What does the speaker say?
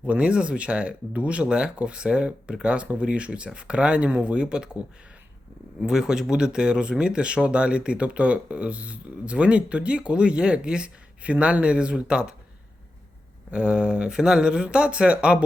Вони зазвичай дуже легко все прекрасно вирішуються. В крайньому випадку ви хоч будете розуміти, що далі йти. Тобто дзвоніть тоді, коли є якийсь фінальний результат. Фінальний результат — це або